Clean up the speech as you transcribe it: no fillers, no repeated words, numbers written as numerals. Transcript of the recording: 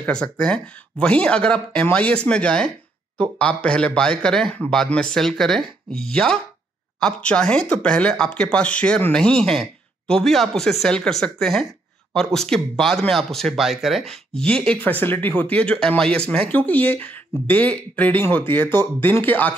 कर सकते हैं। वहीं अगर आप MIS में जाएं तो आप पहले बाय करें, बाद में सेल करें, या आप चाहें तो पहले आपके पास शेयर नहीं है तो भी आप उसे सेल कर सकते हैं और उसके बाद में आप उसे बाय करें। ये एक फैसिलिटी होती है जो MIS में है, क्योंकि ये डे ट्रेडिंग होती है तो दिन के आखिर।